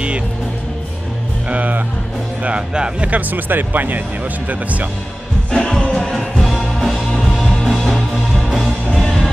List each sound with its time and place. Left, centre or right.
1.5 s music: right
2.4 s speech: centre
3.1 s speech: right
5.5 s music: centre
6.1 s music: centre